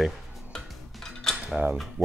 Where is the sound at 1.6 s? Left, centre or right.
Right.